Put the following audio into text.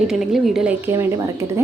ഇഷ്ടമായിട്ടുണ്ടെങ്കിൽ video like ചെയ്യാൻ വേണ്ടി മറക്കരുത്.